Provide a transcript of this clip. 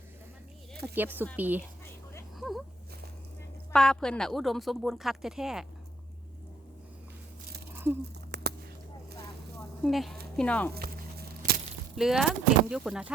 มาเก็บสุปี ป่าเพิ่นน่ะ อุดมสมบูรณ์คักแท้ๆ นี่พี่น้อง เหลืองเต็มอยู่พุ่นนะ